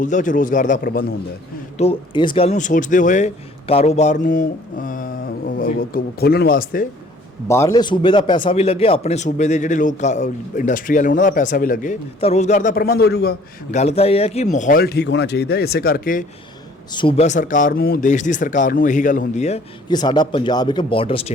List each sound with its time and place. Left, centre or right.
0.0 s a man's voice: left
1.8 s a man's voice: centre
7.4 s a man's voice: centre; by 16.2 s left
16.9 s a man's voice: centre